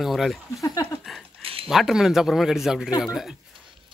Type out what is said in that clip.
ஒரு ஆள் water melon சாப்பிட்ற மாதிரி கடிச்சு சாப்பிட்டுட்டு இருக்காப்புல.